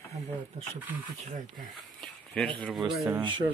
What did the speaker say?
Обратно, чтобы не потерять. Да. Теперь с другой стороны. Еще.